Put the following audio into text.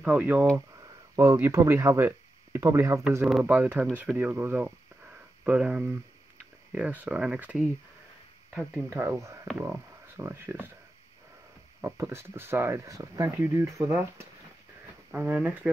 Out your, well, you probably have it, you probably have the Ziggler by the time this video goes out. But yeah, so NXT Tag Team title as well. So let's just, I'll put this to the side. So thank you, dude, for that. And then next we